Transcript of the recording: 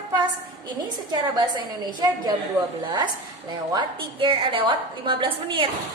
Pas. Ini secara bahasa Indonesia jam 12 lewat 3 lewat 15 menit.